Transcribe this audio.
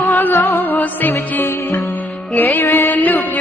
သောစိတ်မကြည်ငယ်ရွယ်နုပြ